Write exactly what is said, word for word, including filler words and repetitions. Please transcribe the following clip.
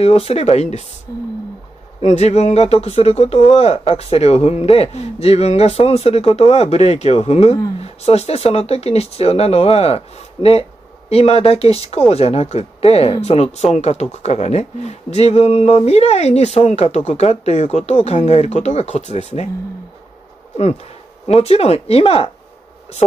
をすればいいんです。うん、自分が得することはアクセルを踏んで、うん、自分が損することはブレーキを踏む。うん、そしてその時に必要なのは、ね、今だけ思考じゃなくって、うん、その損か得かがね、うん、自分の未来に損か得かということを考えることがコツですね。うん、うん、もちろん今損